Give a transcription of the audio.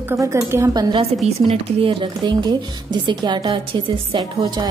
Cover करके हम 15 से 20 मिनट के लिए रख देंगे, जिससे कि आटा अच्छे से सेट हो जाए।